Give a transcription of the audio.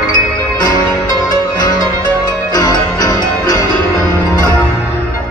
(no speech)